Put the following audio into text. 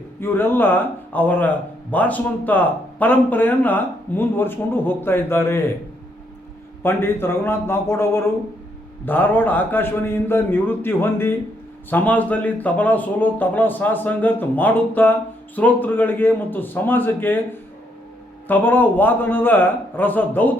ಇವರೆಲ್ಲ ಅವರ ಬಾರಿಸುವಂಥ ಪರಂಪರೆಯನ್ನು ಮುಂದುವರಿಸಿಕೊಂಡು ಹೋಗ್ತಾ ಇದ್ದಾರೆ. ಪಂಡಿತ್ ರಘುನಾಥ್ ನಾಕೋಡ್ ಅವರು ಧಾರವಾಡ ಆಕಾಶವಾಣಿಯಿಂದ ನಿವೃತ್ತಿ ಹೊಂದಿ ಸಮಾಜದಲ್ಲಿ ತಬಲಾ ಸೋಲೋ, ತಬಲಾ ಸಾಥ್ ಸಂಗತ್ ಮಾಡುತ್ತಾ ಶ್ರೋತೃಗಳಿಗೆ ಮತ್ತು ಸಮಾಜಕ್ಕೆ ತಬಲಾ ವಾದನದ ರಸ ದೌತ.